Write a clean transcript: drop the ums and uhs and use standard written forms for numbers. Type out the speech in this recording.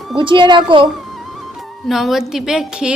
গুছিয়ে রাখো। নবদ্বীপের খেয়ে।